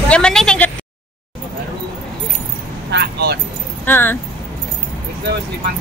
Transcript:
Yang penting sing gede. Baru saon. Heeh. Itu wis 5.